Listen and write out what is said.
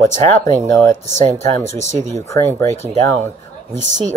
What's happening, though, at the same time as we see the Ukraine breaking down, we see